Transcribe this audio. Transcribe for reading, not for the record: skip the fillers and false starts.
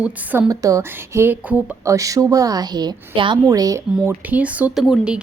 सूत संपतं, हे खूप अशुभ आहे. त्यामुळे मोठी सूतगुंडी.